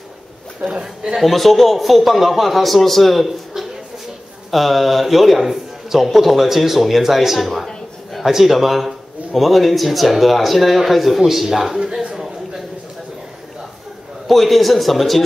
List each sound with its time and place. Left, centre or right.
0.6 s a man's voice: right
1.0 s a man's voice: centre
7.6 s a sound: centre
8.3 s speech: centre
14.2 s speech: centre